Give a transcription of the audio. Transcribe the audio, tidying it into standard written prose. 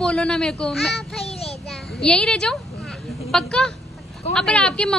बोलो ना मेरे को, मैं यहीं रह जाऊं पक्का? पर आपके।